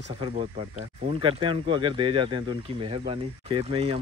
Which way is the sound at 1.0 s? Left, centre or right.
Centre.